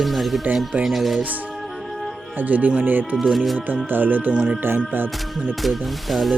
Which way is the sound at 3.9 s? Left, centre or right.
Right.